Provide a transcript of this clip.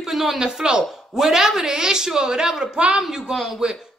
On the floor. Whatever the issue or whatever the problem you're going with,